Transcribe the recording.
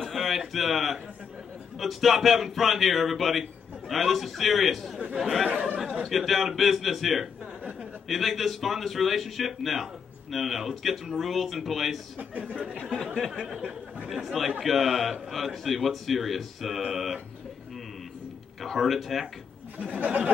All right, let's stop having fun here, everybody. All right, this is serious. All right, let's get down to business here. You think this is fun, this relationship? No. No, no, no. Let's get some rules in place. It's like, let's see, what's serious? A heart attack?